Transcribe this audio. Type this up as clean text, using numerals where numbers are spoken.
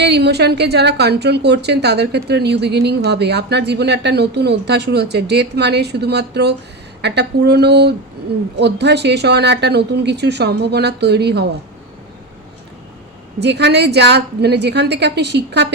ইমোশনকে যারা কন্ট্রোল করছেন তাদের ক্ষেত্রে নিউ বিগিনিং হবে। আপনার জীবনে একটা নতুন অধ্যায় শুরু হচ্ছে। ডেথ মানে শুধুমাত্র একটা পুরনো অধ্যায় শেষ হওয়া না, একটা নতুন কিছু সম্ভাবনা তৈরি হওয়া। যেখানে যা মানে যেখান থেকে আপনি শিক্ষা।